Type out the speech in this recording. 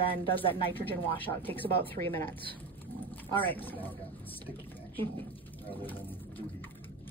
Then does that nitrogen washout. It takes about 3 minutes. All right. It's now gotten sticky, actually, rather than looty.